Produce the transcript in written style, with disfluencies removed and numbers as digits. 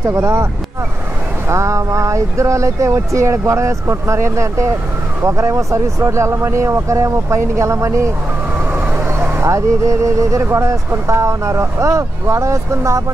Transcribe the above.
కదా. మా ఇద్దరు వాళ్ళు అయితే వచ్చి ఇక్కడ గొడవ వేసుకుంటున్నారు. ఏంటంటే ఒకరేమో సర్వీస్ రోడ్లు వెళ్ళమని, ఒకరేమో పైనకి వెళ్ళమని, అది ఇది ఇది ఇది ఇది గొడవ వేసుకుంటా ఉన్నారు. గొడవ వేసుకుంది.